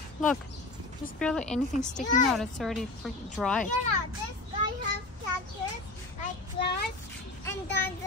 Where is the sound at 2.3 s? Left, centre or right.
Centre.